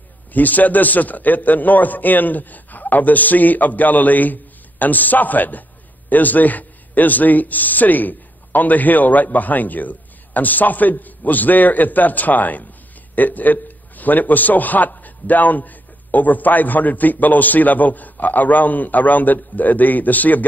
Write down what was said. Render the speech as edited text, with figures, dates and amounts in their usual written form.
He said this at the north end of the Sea of Galilee, and Safed is the city on the hill right behind you. And Safed was there at that time. When it was so hot down over 500 feet below sea level around the Sea of